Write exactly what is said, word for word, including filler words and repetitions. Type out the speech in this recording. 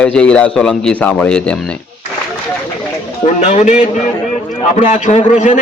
છે ઈરા સોલંકી, સાંભળીએ તેમને. હું નવનીત, આપણો આ છોકરો છે ને.